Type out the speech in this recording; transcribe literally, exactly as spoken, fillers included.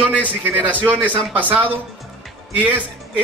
Y generaciones han pasado y es